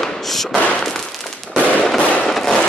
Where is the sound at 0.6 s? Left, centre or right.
Left.